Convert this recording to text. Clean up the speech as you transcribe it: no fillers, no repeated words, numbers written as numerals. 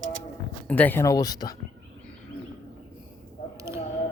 দেখেন অবস্থা।